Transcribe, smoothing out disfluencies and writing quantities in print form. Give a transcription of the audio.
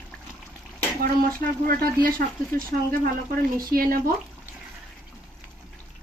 গরম মশলার গুঁড়োটা দিয়ে সব কিছুর সঙ্গে ভালো করে মিশিয়ে নেব।